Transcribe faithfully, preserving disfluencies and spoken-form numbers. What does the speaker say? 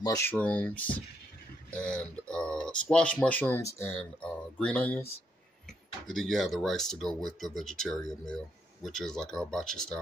Mushrooms and uh, squash mushrooms and uh, green onions. And then you have the rice to go with the vegetarian meal, which is like a hibachi style.